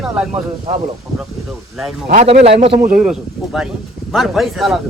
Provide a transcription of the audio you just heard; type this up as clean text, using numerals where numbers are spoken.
લાઈનમાં છું. હા, બોલો. એ તો લાઈનમાં. હા, તમે લાઈનમાં છો, હું જોઈ રહ્યો છું. ઉભા રહીએ. માર ભાઈ છે. કાલ આવજો.